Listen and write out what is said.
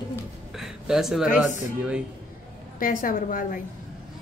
पैसे बर्बाद कर दिए भाई, पैसा बर्बाद भाई।